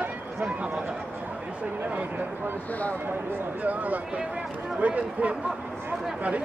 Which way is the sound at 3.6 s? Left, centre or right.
Right.